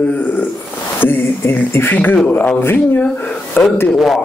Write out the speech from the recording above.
Il figure en vigne un terroir.